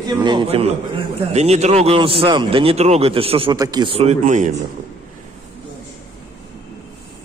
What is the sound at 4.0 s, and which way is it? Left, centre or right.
Speech, right.